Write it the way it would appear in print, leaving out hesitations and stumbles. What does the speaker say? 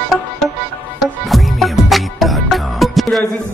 Premiumbeat.com. Guys, this is